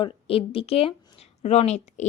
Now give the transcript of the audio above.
এদিকে রনিত।